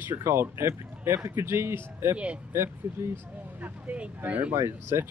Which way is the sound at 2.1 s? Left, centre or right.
Right.